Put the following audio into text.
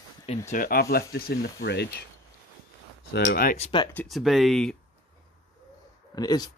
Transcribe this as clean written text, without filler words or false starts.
Into it. I've left this in the fridge, so I expect it to be, and it is.